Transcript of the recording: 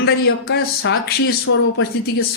అందరి యొక్క సాక్షి స్వరూప స్థితికి.